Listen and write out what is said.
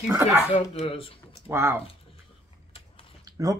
Keep this up, guys. Wow. You hope.